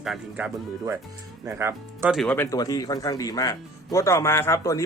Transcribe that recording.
การทิ้งการ์ดบนมือด้วยนะครับ ก็ถือว่าเป็นตัวที่ค่อนข้างดีมาก ตัวต่อมาครับตัวนี้